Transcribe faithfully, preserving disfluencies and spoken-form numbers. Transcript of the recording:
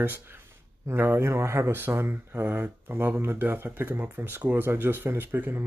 Uh, you know, I have a son. Uh, I love him to death. I pick him up from school as I just finished picking him